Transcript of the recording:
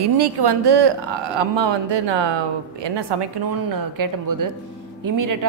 இன்னைக்கு வந்து அம்மா வந்து நான் என்ன சமைக்கணும்னு கேட்டபோது இமீடியட்டாக.